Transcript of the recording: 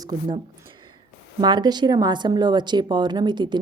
తెలుసుకుందాం. మార్గశిర మాసంలో వచ్చే పౌర్ణమి తిథిని.